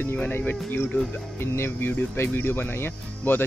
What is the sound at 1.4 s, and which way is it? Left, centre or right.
Speech, left.